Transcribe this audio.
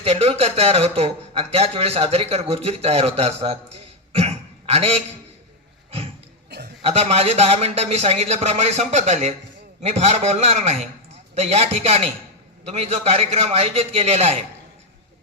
तेंडुलकर तयार होतो आणि त्याच वेळेस आजरेकर गुरुजी तयार होत असतात. अनेक आता माझे 10 मिनिटं मी सांगितल्याप्रमाणे संपत आले, मी फार बोलणार नाही. तर या ठिकाणी तुम्ही जो कार्यक्रम आयोजित केलेला आहे.